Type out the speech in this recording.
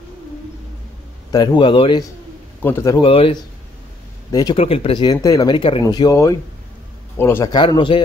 Traer jugadores, contratar jugadores. De hecho, creo que el presidente del América renunció hoy, o lo sacaron, no sé.